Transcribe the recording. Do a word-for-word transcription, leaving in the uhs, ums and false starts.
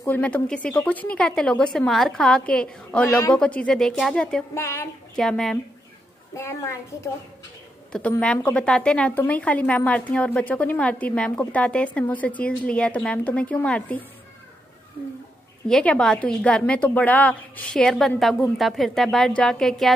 School में तुम किसी को कुछ नहीं कहते? लोगों से मार खा के और लोगों को चीजें दे के आ जाते हो? मैम। क्या मैम? मैम मारती तो। तो तुम मैम को बताते ना, तुम्हें ही खाली मैम मारती हैं और बच्चों को नहीं मारती। मैम को बताते इसने मुझसे चीज़ लिया तो मैम तुम्हें क्यों मारती? ये क्या बात हुई? घर में तो बड़ा शेर बनता घूमता फिरता है, बाहर जाके क्या।